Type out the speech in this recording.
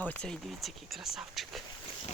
А оцей, дивіться, який красавчик.